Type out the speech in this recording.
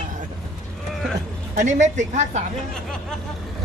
อันนี้เมทริกภาค3เนี่ย